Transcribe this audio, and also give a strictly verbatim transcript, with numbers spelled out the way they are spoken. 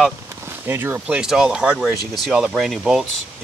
Andrew replaced all the hardware. As you can see, all the brand new bolts.